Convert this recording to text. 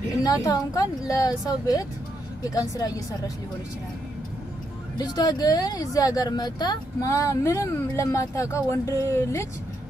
እናቷ እንኳን ለሰው ቤት የቀን ስራ እየሰራች ሊሆን ይችላል። ልጅቷ ግን እዚህ ሀገር መጣ ምንም ለማታውቀው ወንድ ልጅ።